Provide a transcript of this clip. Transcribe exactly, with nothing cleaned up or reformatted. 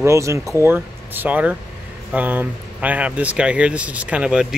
Rosin core solder. Um, I have this guy here. This is just kind of a